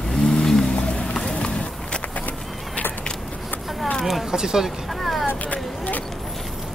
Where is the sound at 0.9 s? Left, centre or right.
Centre.